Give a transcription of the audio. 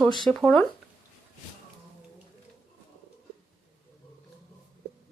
সর্ষে ফোড়ন।